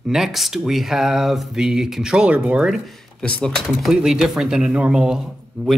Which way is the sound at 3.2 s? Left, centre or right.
Centre.